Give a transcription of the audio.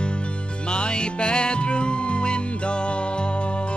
My bedroom window.